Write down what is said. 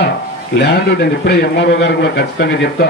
Land నేను ఇప్పుడే MRO గారు కూడా ఖచ్చితంగా చెప్తా.